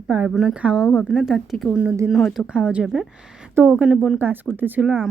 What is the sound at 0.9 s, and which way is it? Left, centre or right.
Speech, centre.